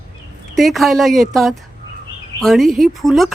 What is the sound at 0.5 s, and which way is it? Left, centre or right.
Speech, centre.